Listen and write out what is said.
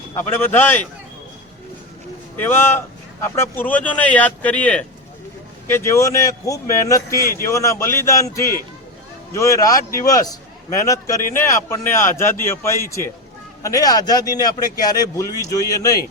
આપણે બધાય એવા આપણા પૂર્વજોને યાદ કરીએ કે જેઓને ખૂબ મહેનતથી, જેઓના બલિદાનથી, જો એ રાત દિવસ મહેનત કરીને આપણને આ આઝાદી અપાઈ છે અને એ આઝાદીને આપણે ક્યારેય ભૂલવી જોઈએ નહીં.